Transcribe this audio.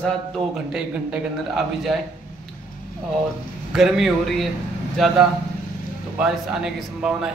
2 घंटे 1 घंटे के अंदर आ भी जाए। और गर्मी हो रही है ज़्यादा तो बारिश आने की संभावना।